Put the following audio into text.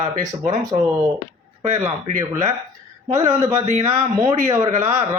பேச போகிறோம். ஸோ போயிடலாம் வீடியோக்குள்ளே. முதல்ல வந்து பார்த்தீங்கன்னா, மோடி அவர்களா?